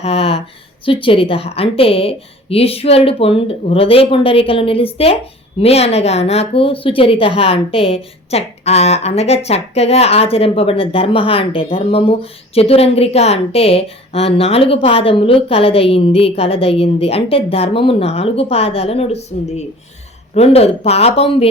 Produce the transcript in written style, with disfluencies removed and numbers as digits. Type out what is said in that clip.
సుచరిత అంటే ఈశ్వరుడు హృదయ పుండరీకలు నిలిస్తే మే అనగా నాకు, సుచరిత అంటే అనగా చక్కగా ఆచరింపబడిన, ధర్మ అంటే ధర్మము, చతురంగ్రిక అంటే నాలుగు పాదములు కలదయింది అంటే ధర్మము నాలుగు పాదాలు నడుస్తుంది. రెండోది పాపం.